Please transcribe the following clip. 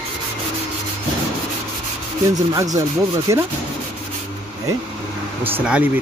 تنزل معاك زي البودره كده اهي. بص العالي.